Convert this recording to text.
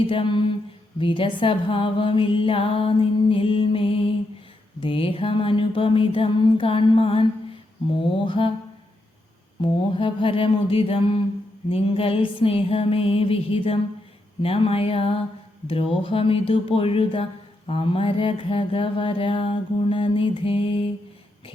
വിരസഭാവമില്ലാ നിന്നിൽ മേ. ദേഹമനുപമിതം കാൺമാൻ മോഹഭരമുദിതം നിങ്കൽ സ്നേഹമേ വിഹിതം ന മയാ ദ്രോഹമിതു പൊഴുത അമരഖഗവരാ ഗുണനിധേ.